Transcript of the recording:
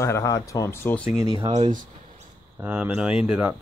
I had a hard time sourcing any hose, and I ended up